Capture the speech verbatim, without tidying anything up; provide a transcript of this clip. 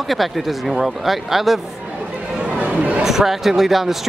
I'll get back to Disney World. I, I live practically down the street.